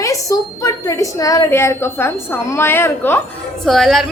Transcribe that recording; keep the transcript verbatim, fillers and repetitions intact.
Super ட்ரெடிஷ்னலாக ரெடியாக இருக்கும் ஃபேம், செம்மையாக இருக்கும். ஸோ எல்லாருமே.